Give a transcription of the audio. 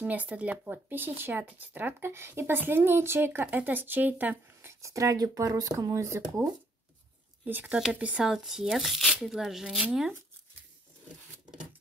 Место для подписи, чья-то тетрадка. И последняя ячейка — это с чьей-то тетрадью по русскому языку. Здесь кто-то писал текст, предложение.